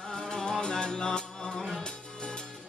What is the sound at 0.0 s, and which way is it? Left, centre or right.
Music, left.